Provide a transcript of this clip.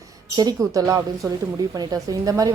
செடிக்கு ஊற்றலாம் அப்படின்னு சொல்லிட்டு முடிவு பண்ணிட்டேன். ஸோ இந்த மாதிரி.